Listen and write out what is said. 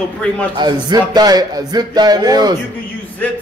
So pretty much a zip tie. A zip tie. Or you can use zip.